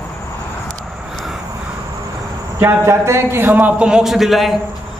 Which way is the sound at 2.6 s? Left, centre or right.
Right.